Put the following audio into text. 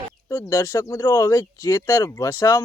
તો દર્શક મિત્રો, હવે ચૈતર વસાવા.